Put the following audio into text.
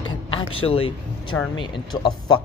Can actually turn me into a fucking.